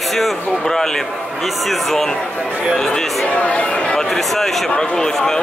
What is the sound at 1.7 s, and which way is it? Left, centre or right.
A man's voice, centre.